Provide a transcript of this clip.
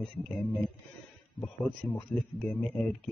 इस गेम में बहुत सी मुख्तलिफ गेमें ऐड की।